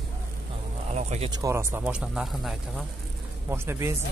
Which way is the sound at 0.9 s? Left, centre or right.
Right.